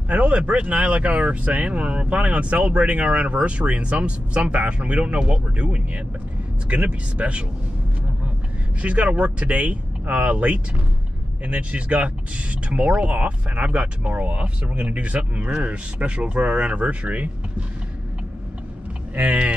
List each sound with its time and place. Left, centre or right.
0.1 s speech: right
8.8 s speech: right
19.1 s speech: right